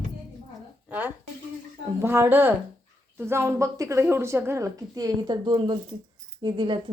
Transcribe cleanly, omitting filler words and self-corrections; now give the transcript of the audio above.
आ? भाडं तू जाऊन बघ तिकडे एवढ्याशा घराला किती आहे. इथं दोन दोन हे दिल्या.